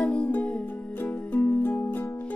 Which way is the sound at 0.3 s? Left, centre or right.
Left.